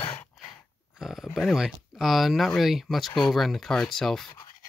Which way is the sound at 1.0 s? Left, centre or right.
Centre.